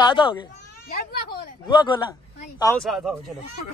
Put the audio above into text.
साथ आओगे? यार बुआ खोल। बुआ खोला, आओ साथ आओ, चलो।